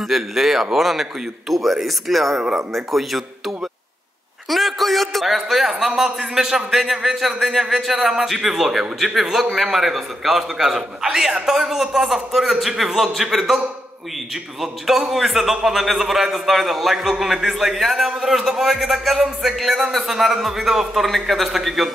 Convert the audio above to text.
Леле, абе, она некој јутубер изгледа, бе, брат, некој јутубер. Некој јутубер. Така што ја знам, малци измешав дење вечер, дење вечер, ама GP влог е. У GP влог нема редослед, како што кажавме. Али ја, тоа би било тоа за вториот GP влог, GP Уи, GP влог, GP. Доколку ви се допадна, не заборавајте да ставите лајк, доколку не дислајк. Ја немам друго што повеќе да кажам, се гледаме со наредно видео во вторник, каде што ќе ги